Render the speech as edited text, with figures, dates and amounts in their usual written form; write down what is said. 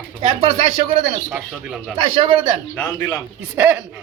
একবার 400 করে দেন আজকে। 500 দিলাম, যান। 400 করে দেন। দাম দিলাম। দিছেন?